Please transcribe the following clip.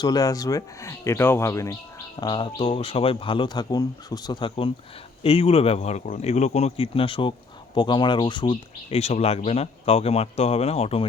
চলে আসবে এটাও ভাবিনি। তো সবাই ভালো থাকুন, সুস্থ থাকুন, এইগুলো ব্যবহার করুন। এগুলো কোনো কীটনাশক, পোকা মারার ওষুধ এইসব লাগবে না, কাউকে মারতেও হবে না, অটোমেটিক।